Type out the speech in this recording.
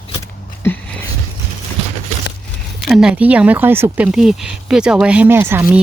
อันไหนที่ยังไม่ค่อยสุกเต็มที่เปรี้ยวจะเอาไว้ให้แม่สามี